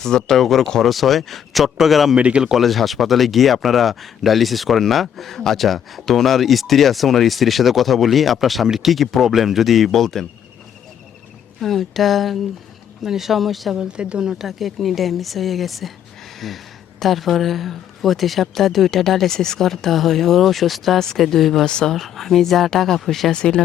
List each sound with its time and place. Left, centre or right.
0.0 s speech: centre
2.1 s speech: right
2.6 s speech: centre
11.6 s speech: centre
13.7 s speech: centre
21.7 s speech: centre
21.9 s speech: centre
23.3 s speech: centre